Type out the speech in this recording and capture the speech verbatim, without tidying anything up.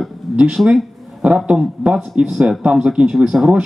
Дійшли, раптом бац і все, там закінчилися гроші.